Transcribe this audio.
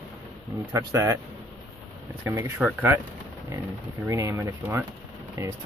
And you touch that, it's going to make a shortcut, and you can rename it if you want. And you just